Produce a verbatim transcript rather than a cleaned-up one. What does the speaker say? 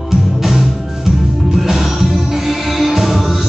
But I've been waiting for this.